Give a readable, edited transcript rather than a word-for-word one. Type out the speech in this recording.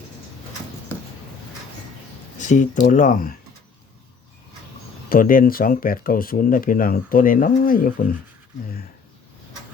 สี่ตัวรอง ตัวเด่น 2890 นะพี่น้อง ตัวน้อยๆ อยู่พุ่น